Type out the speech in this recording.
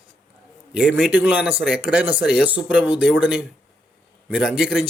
ఏ మీటింగ్లో అయినా సరే, ఎక్కడైనా సరే యేసు ప్రభు దేవుడని మీరు అంగీకరించి.